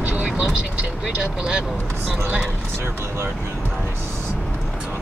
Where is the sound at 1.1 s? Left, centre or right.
Centre.